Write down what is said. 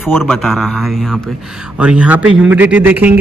4 बता रहा है यहाँ पे। और यहाँ पे ह्यूमिडिटी देखेंगे।